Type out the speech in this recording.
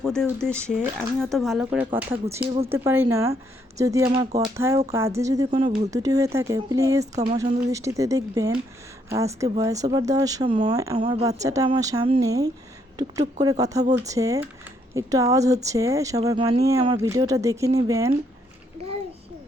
আপুদের উদ্দেশ্যে আমি অত ভালো করে কথা গুছিয়ে বলতে পারি না। যদি আমার কথায় ও কাজে যদি কোনো ভুল ত্রুটি হয়ে থাকে, প্লিজ ক্ষমা সুন্দর দৃষ্টিতে দেখবেন। আর আজকে ভয়েস ওভার দেওয়ার সময় আমার বাচ্চাটা আমার সামনেই টুকটুক করে কথা বলছে, একটু আওয়াজ হচ্ছে, সবাই মানিয়ে আমার ভিডিওটা দেখে নেবেন।